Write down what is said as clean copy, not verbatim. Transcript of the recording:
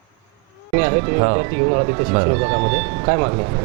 आहे तुम्ही विद्यार्थी घेऊन आला तिथे शिक्षण विभागामध्ये, काय मागणी आहे?